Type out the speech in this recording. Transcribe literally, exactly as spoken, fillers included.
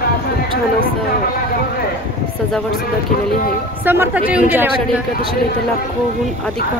खूप छान असं सजावट सुद्धा केलेली आहे. समर्थाचे येऊन गेले आषाढी एकादशीला इथं लाखोहून अधिक.